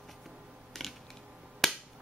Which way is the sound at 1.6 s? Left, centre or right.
Centre.